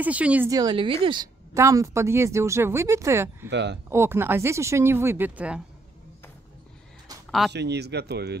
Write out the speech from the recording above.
Здесь еще не сделали, видишь? Там в подъезде уже выбиты окна, а здесь еще не выбиты. Еще не изготовили.